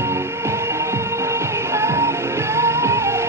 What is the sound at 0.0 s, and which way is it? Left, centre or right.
Music, right.